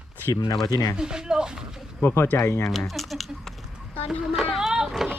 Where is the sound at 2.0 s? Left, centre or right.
Left.